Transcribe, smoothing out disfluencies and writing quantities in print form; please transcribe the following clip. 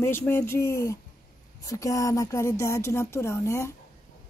Mesmo é de ficar na claridade natural, né?